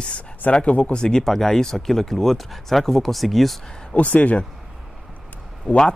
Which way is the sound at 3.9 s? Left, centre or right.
Left.